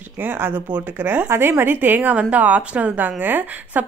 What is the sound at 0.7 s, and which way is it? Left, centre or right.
Speech, right.